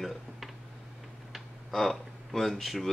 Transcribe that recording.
When she